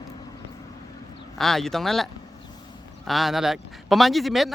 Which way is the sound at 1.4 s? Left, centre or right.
Centre.